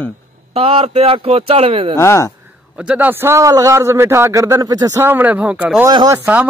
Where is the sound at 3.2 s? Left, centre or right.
Right.